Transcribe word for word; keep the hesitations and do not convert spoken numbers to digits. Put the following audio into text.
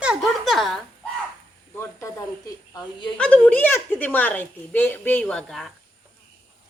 ದೊಡ್ಡದ. ದೊಡ್ಡದಂತೆ, ಅಯ್ಯೋ. ಅದು ಉಡಿ ಆಗ್ತಿದೆ ಮಾರೈತಿ ಬೇ ಬೇಯುವಾಗ.